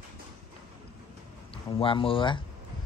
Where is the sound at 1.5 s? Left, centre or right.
Centre.